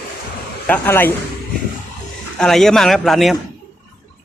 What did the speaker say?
แล้วอะไร อะไรเยอะมากนะครับร้านนี้ครับ